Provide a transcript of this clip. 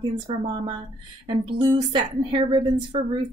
For Mama, and blue satin hair ribbons for Ruth.